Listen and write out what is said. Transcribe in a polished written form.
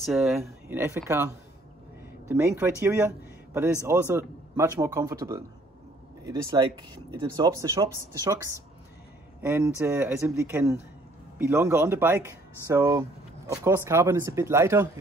In Africa, the main criteria, but it is also much more comfortable. It is like it absorbs the shocks, and I simply can be longer on the bike. So of course carbon is a bit lighter.